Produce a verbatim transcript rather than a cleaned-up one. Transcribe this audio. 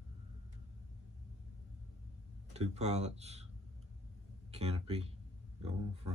Two pilots, canopy going in front.